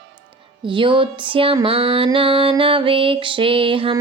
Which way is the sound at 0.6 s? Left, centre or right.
Centre.